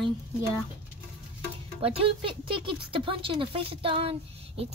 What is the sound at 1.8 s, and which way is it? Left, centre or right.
Speech, right.